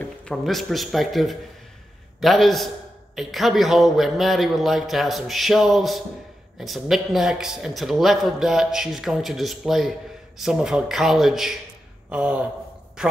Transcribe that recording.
From this perspective, that is a cubbyhole where Maddie would like to have some shelves and some knickknacks. And to the left of that, she's going to display some of her college